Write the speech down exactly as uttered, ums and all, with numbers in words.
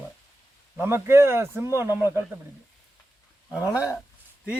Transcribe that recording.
நமக்கே சிம்மம் நம்மளை கழுத்தை பிடிக்கும். அதனால். தீ.